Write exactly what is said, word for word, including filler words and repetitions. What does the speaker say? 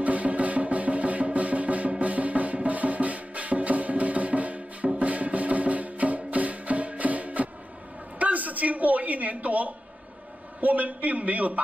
但是经过一年多，我们并没有达。